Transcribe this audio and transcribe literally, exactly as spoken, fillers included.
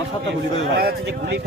শোনা যাচ্ছে যে গুলি।